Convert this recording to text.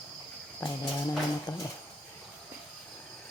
ไปแล้วนะคะมาต่อย